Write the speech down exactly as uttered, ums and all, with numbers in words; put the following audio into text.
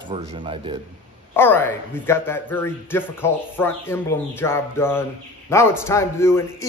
Version I did. All right, we've got that very difficult front emblem job done. Now it's time to do an